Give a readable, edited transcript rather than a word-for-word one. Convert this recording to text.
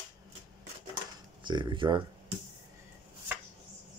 There we go.